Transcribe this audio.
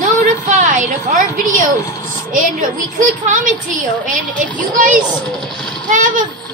Notified of our videos, and we could comment to you. And if you guys have a